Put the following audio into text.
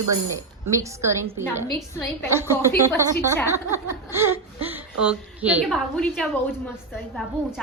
બંને મિક્સ કરીને પી. ના, મિક્સ નહીં, પહેલા કોફી પછી ચા. ઓકે. કેમ કે બાબુની ચા બહુ જ મસ્ત હોય. બાબુ.